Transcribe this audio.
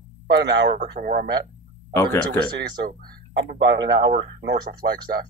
About an hour from where I'm at. I live in Tuba City, so I'm about an hour north of Flagstaff.